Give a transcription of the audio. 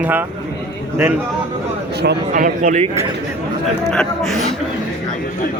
হ্যাঁ, দেন সব আমার কলিগ।